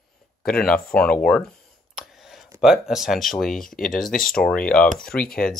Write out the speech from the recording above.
Good enough for an award. But essentially, it is the story of three kids.